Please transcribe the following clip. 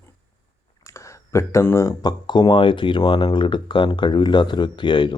പെട്ടെന്ന് പക്വമായ തീരുമാനങ്ങൾ എടുക്കാൻ കഴിവില്ലാത്തൊരു വ്യക്തിയായിരുന്നു.